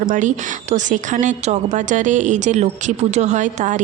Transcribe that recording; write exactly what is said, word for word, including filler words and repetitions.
বাড়ি। তো সেখানে চকবাজারে এই যে লক্ষ্মী পুজো হয় তার।